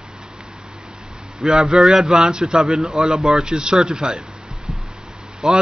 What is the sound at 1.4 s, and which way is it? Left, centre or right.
Speech, centre.